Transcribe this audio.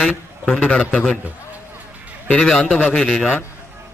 கொண்டு நடத்த வேண்டும். எனவே அந்த வகையிலேதான்.